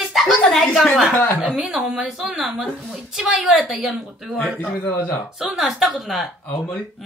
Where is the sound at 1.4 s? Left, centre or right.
Centre.